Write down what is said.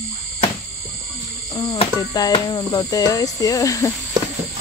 Từ tay mình đầu tiên ấy xíu.